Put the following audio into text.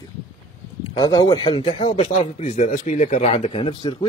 هذا هو الحل نتاعها باش تعرف ال prise d'air est-ce que الا كان راه عندك هنا في ال circuit.